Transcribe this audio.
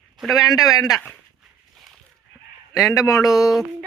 ഇവിടെ വേണ്ട വേണ്ട വേണ്ട മോളൂ.